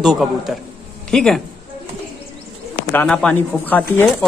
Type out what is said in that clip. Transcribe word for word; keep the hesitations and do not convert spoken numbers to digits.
दो कबूतर, ठीक है। दाना पानी खूब खाती है।